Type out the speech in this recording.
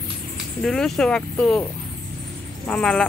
Dulu sewaktu Mamala.